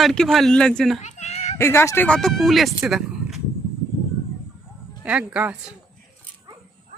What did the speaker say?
আর কি ভালো লাগছে না। এই গাছটায় কত কুল এসছে দেখো, এক গাছ।